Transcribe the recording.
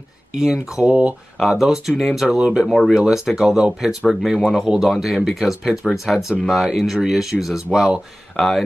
Ian Cole, those two names are a little bit more realistic, although Pittsburgh may want to hold on to him because Pittsburgh's had some injury issues as well.